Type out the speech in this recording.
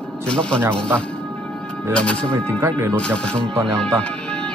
Trên nóc tòa nhà của chúng ta. Bây giờ mình sẽ phải tìm cách để đột nhập vào trong tòa nhà của chúng ta.